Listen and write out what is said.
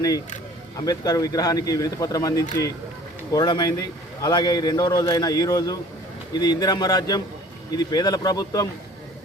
అంబేద్కర్ విగ్రహానికి వినతిపత్రం అందించి కోరడమైంది. అలాగే ఈ రెండో రోజైన ఈరోజు ఇది ఇందిరమ్మ రాజ్యం, ఇది పేదల ప్రభుత్వం.